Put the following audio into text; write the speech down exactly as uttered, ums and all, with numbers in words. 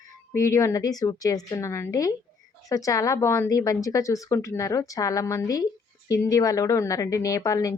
Video అన్నది shoot చేస్తున్నానండి. So చాలా బాగుంది, మంచిగా చూసుకుంటున్నారు. చాలా మంది హిందీ వాళ్ళు కూడా ఉన్నారండి, నేపాల్ నుంచి.